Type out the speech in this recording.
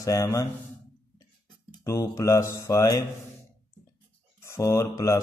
7, 2 plus 5, 4 plus.